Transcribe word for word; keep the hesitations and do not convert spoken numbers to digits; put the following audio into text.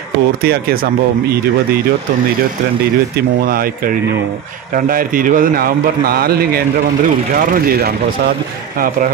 പൂർത്തിയാക്കിയ സംഭവം ഇരുപത്, ഇരുപത്തൊന്ന്, ഇരുപത്തിരണ്ട്, ഇരുപത്തി മൂന്നായി കഴിഞ്ഞു. രണ്ടായിരത്തി ഇരുപത് നവംബർ നാലിന് കേന്ദ്രമന്ത്രി ഉദ്ഘാടനം ചെയ്തതാണ്. പ്രസാദ്.